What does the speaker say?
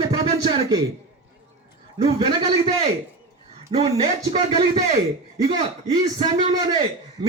ప్రపంచానికి నువ్వు వినగలిగితే, నువ్వు నేర్చుకోగలిగితే, ఇగో ఈ సమయంలోనే.